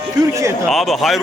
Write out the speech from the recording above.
Türkiye. Abi hayır.